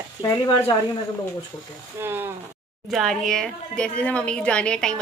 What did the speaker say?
पहली बार जा रही हूँ मैं तो लोगों को छोड़ के। जा रही है, जैसे जैसे मम्मी के जाने का टाइम।